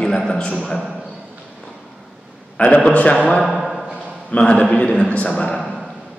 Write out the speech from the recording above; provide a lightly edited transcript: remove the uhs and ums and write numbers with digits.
Kilatan syubhat. Adapun syahwat, menghadapinya dengan kesabaran.